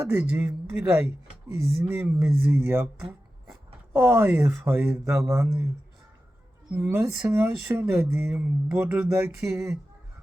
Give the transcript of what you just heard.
Sadece bir ay iznimizi yapıp o ay faydalanıyor. Mesela şöyle diyeyim, buradaki.